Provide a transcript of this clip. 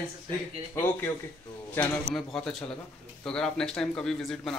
ठीक है, okay okay. Channel हमें बहुत अच्छा लगा, तो अगर आप नेक्स्ट टाइम कभी विजिट बना।